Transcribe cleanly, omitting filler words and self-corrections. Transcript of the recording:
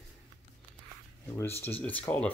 It's called a